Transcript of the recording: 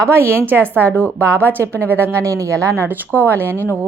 బాబా ఏం చేస్తాడు, బాబా చెప్పిన విధంగా నేను ఎలా నడుచుకోవాలి అని నువ్వు.